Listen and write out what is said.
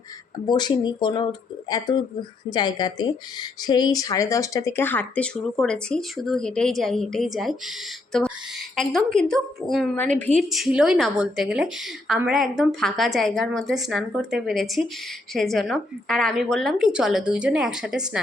বসিনি কোনো এত জায়গাতে। সেই 10:30 থেকে হাঁটতে শুরু করেছি, শুধু হেঁটেই যাই হেঁটেই যাই। তো একদম কিন্তু মানে ভিড় ছিলই না বলতে গেলে, আমরা একদম ফাঁকা জায়গার মধ্যে স্নান করতে পেরেছি সেই জন্য। আর আমি বললাম কি চলো দুইজনে একসাথে স্নান।